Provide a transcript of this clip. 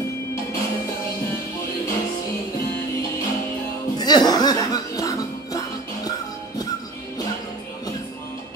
Me gusta caminar por el vecindario. Ya no es lo mismo.